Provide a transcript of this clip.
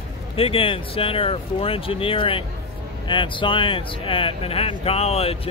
Higgins Center for Engineering and Science at Manhattan College.